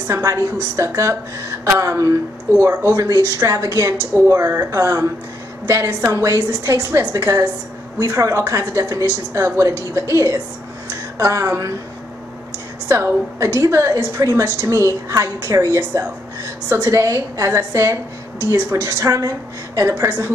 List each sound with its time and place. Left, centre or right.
0.1 s a woman's voice: right
2.5 s a woman's voice: right
3.1 s a woman's voice: right
4.1 s a woman's voice: right
4.6 s a woman's voice: right
12.8 s a woman's voice: right